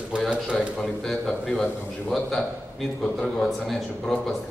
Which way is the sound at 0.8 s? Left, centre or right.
Centre.